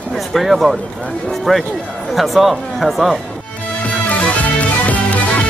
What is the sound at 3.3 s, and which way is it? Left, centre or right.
Music, left.